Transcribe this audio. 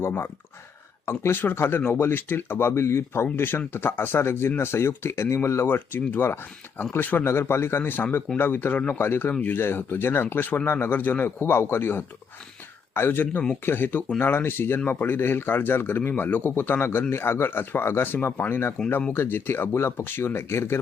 કરવામાં આવ્યો. અંકલેશ્વર ખાતે Nobel steel, Ababil youth foundation તથા આશા રેક્ઝિનના સહયોગથી animal lovers team દ્વારા અંકલેશ્વર નગરપાલિકાની સામે કુંડા વિતરણનો કાર્યક્રમ યોજાયો હતો, જેને અંકલેશ્વરના નગરજનોએ ખૂબ આવકાર્યો હતો. આયોજનનો મુખ્ય હેતુ ઉનાળાની સિઝનમાં પડી રહેલ કાળઝાળ ગરમીમાં લોકો પોતાના ઘરની આગળ અથવા અગાસીમાં પાણીના કુંડા મૂકે, જેથી અબોલા પક્ષીઓને ઘેર ઘેર.